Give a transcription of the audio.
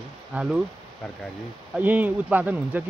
आलु, तरकारी। यहीँ उत्पादन हुन्छ कि?